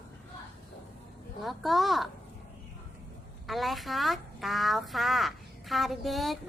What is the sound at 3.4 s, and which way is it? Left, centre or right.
A woman's voice, centre.